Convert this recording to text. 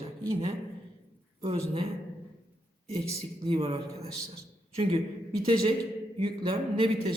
Yine özne eksikliği var arkadaşlar. Çünkü bitecek yüklem ne bitecek?